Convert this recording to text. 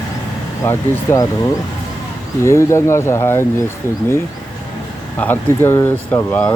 పాకిస్తాను ఏ విధంగా సహాయం చేస్తుంది? ఆర్థిక వ్యవస్థ బాగా.